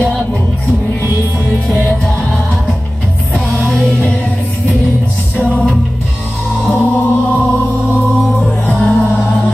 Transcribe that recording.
も釘付けだ。サイエンスフィクション。